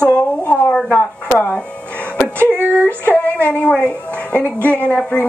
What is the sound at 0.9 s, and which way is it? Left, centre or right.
Speech, left.